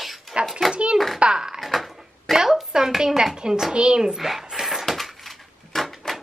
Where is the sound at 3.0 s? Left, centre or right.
Centre.